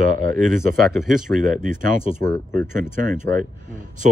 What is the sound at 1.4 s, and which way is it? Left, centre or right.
Speech, right.